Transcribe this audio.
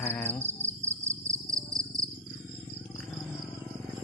หาง